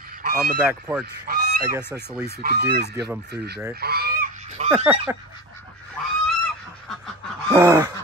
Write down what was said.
On the back porch. I guess that's the least we could do is give them food, right?